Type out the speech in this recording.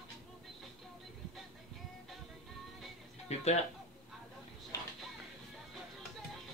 Get that?